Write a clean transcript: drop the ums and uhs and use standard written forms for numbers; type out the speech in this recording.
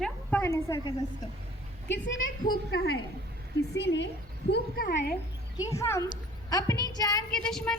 पाहण्यासारखाच असतो. किसी ने खूब कहा है, किसी ने खूब कहा है कि हम अपनी जान के दुश्मन.